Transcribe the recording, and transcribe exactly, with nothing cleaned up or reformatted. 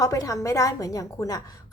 เขาไปทำไม่ได้เหมือนอย่างคุณอะ